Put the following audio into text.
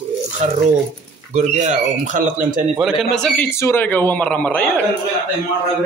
الخروب، قرقاع، ومخلط لهم ثاني. ولكن مازال كيتسوراكا هو مرة مرة ياك. كنبغي نعطيه مرة.